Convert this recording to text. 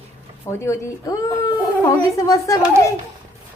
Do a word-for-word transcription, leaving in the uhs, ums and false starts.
어디 어디? 우, 거기 숨었어, 거기.